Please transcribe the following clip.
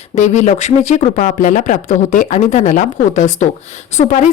देवी लक्ष्मीची कृपा आपल्याला प्राप्त होते आणि धनलाभ होत असतो. सुपारी.